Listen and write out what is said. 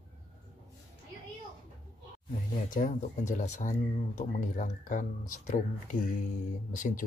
Nah, ini aja untuk penjelasan untuk menghilangkan setrum di mesin cuci.